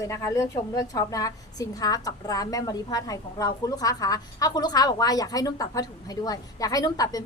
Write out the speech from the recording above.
นะคะ เลือกชมเลือกช็อปนะคะ สินค้ากับร้านแม่มะลิผ้าไทยของเราคุณลูกค้าคะถ้าคุณลูกค้าบอกว่าอยากให้นุ่มตัดผ้าถุงให้ด้วย อยากให้นุ่มตัดเป็น